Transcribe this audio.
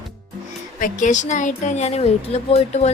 വെക്കേഷനായിട്ട് ഞാൻ വീട്ടിൽ പോയിട്ട് പോലും.